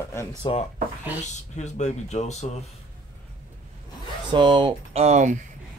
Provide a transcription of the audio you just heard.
And so here's baby Joseph. So.